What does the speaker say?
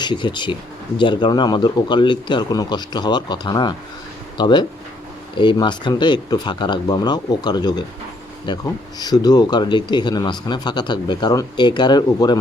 শিখেছি, যার কারণে আমাদের ওকার লিখতে আর কোনো কষ্ট হওয়ার কথা না। তবে এই মাঝখানটা একটু ফাঁকা রাখবো আমরা ওকার যোগে। দেখো, শুধু ওকার লিখতে এখানে মাঝখানে ফাঁকা থাকবে, কারণ একারের উপরে।